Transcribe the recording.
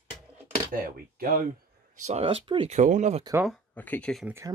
There we go. So that's pretty cool. Another car. I keep kicking the camera.